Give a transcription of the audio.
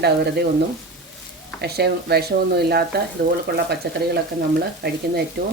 വെറുതെ ഒന്നും. പക്ഷേ വിഷമൊന്നുമില്ലാത്ത ഇതുപോലുള്ള പച്ചക്കറികളൊക്കെ നമ്മൾ കഴിക്കുന്ന ഏറ്റവും.